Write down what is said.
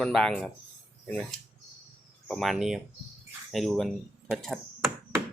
มันบางครับ เห็นไหม ประมาณนี้ครับ ให้ดูกันชัดๆ